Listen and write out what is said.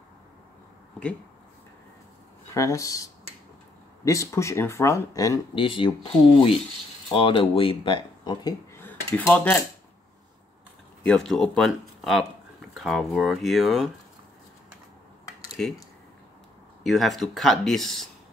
Okay, press this, push in front, and this you pull it all the way back. Okay, before that, you have to open up the cover here. Okay, you have to cut this.